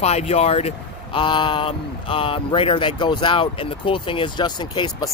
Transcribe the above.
5-yard radar that goes out. And the cool thing is, just in case